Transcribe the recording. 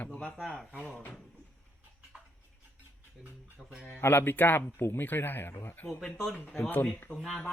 โรบัสต้าครับผม เป็นกาแฟ อาราบิก้าปลูกไม่ค่อยได้อะหรือว่า ปลูกเป็นต้นแต่ เป็นต้น ว่าเม็ดตรงหน้าบ้าน